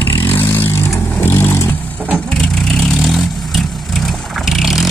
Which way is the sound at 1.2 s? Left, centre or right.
Left.